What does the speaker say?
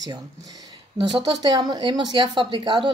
Nosotros hemos ya fabricado.